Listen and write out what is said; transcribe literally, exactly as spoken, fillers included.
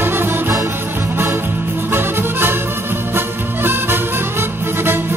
(no speech)